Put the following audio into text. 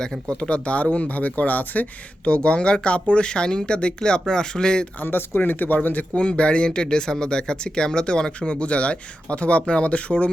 দেখেন কতটা দারুণভাবে করা আছে। তো গঙ্গার কাপড়ের শাইনিংটা দেখলে আপনারা আসলে আন্দাজ করে নিতে পারবেন যে কোন ভ্যারিয়েন্টের ড্রেস আমরা দেখাচ্ছি। ক্যামেরাতে অনেক সময় বোঝা যায়, অথবা আপনারা আমাদের শোরুমে।